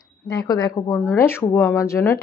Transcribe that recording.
দেখো দেখো বন্ধুরা, শুভ আমার জন্য।